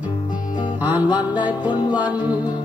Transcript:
ผ่านวันได้พ้นวัน